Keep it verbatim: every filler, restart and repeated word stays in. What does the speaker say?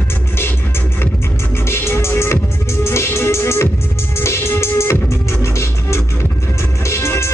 (no speech)